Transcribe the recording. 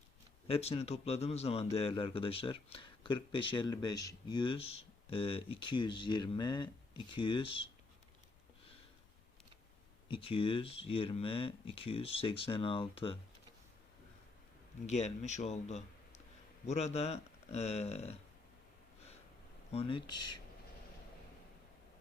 Hepsini topladığımız zaman değerli arkadaşlar 45, 55, 100, 220, 200, 220, 286 gelmiş oldu. Burada 13.